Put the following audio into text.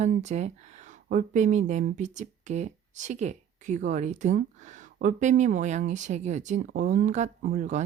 현재 올빼미 냄비 집게, 시계, 귀걸이 등 올빼미 모양이 새겨진 온갖 물건이.